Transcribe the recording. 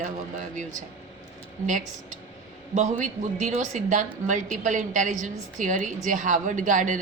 બનાવવામાં આવ્યું છે. નેક્સ્ટ, બહુવિધ બુદ્ધિનો સિદ્ધાંત, multiple intelligence theory, જે હાવર્ડ ગાર્ડનરે.